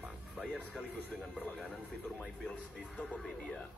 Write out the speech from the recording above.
Bayar sekaligus dengan berlangganan fitur MyBills di Tokopedia.